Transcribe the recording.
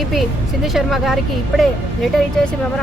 సింధు శర్మ గారికి ఇప్పుడే లెటర్ ఇచ్చేసి.